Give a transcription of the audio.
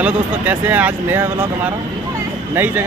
Hello दोस्तों, कैसे हैं? आज नया व्लॉग हमारा नई जगह।